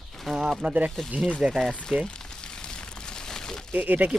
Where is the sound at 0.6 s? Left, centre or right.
Right.